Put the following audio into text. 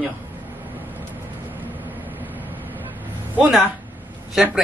Nyo. Una, syempre,